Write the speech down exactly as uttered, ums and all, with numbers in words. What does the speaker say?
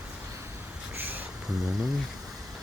쭉 보면은.